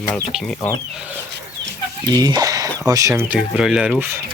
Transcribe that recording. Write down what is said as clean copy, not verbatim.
Malutkimi, o. I 8 tych broilerów.